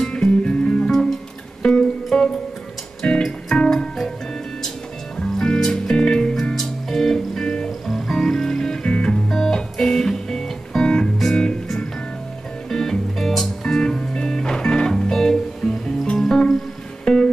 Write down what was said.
(no speech)